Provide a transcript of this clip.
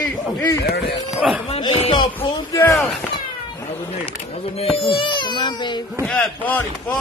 There it is. Come on, babe. There you go. Pull him down. Another knee. Another knee. Come on, babe. Yeah, body, body.